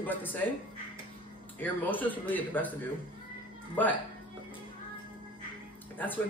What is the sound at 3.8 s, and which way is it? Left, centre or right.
Speech, centre.